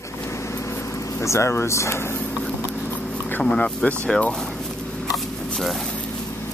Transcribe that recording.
As I was coming up this hill, it's a